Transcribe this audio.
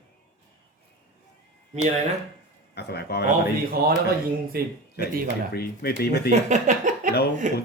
มีอะไรนะ อ่ะสลายกอง อ๋อ แล้วตอนนี้ ฟรีคอแล้วก็ยิง10 ไม่ตีก่อนเหรอ ฟรีไม่ตีไม่ตี แล้วผม